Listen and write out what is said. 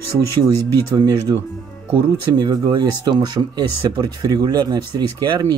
Случилась битва между куруцами во главе с Томашем Эссе против регулярной австрийской армии.